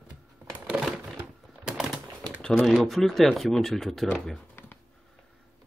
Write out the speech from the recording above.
저는 이거 풀릴 때가 기분 제일 좋더라고요.